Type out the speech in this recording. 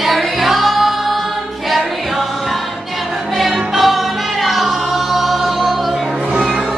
Carry on, carry on. I've never been born at all.